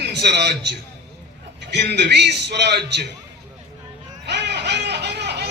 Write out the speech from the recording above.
राज्य, हिंदवी स्वराज्य. हर हर हर.